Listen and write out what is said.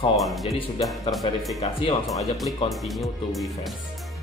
Jadi sudah terverifikasi, langsung aja klik continue to WeFest.